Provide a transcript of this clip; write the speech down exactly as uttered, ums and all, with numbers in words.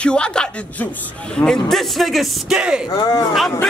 Q, I got the juice. And this nigga scared. I'm